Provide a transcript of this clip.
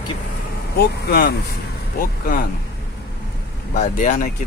Aqui pocando, filho, pocando. Baderna aqui.